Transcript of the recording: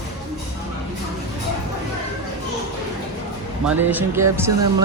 Malaysian KFC നമ്മൾ.